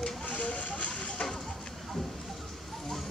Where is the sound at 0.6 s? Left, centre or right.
Left.